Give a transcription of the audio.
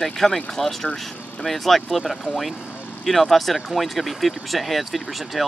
They come in clusters. I mean, it's like flipping a coin. You know, if I said a coin's going to be 50% heads, 50% tails,